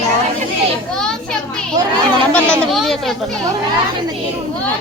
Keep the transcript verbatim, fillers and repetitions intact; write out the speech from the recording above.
ஓம் சக்தி. அந்த நம்பர்லேருந்து video call பண்ணுங்க.